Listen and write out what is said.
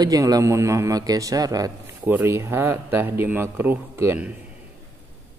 Jeung lamun mah make syarat kuriha tah dimakruhkeun.